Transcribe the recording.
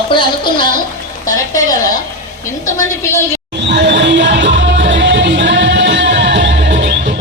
అప్పుడు అనుకున్నా, కరెక్టే కదా, ఇంతమంది పిల్లలు.